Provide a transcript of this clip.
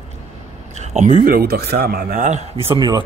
A művelőutak számánál viszont mivel a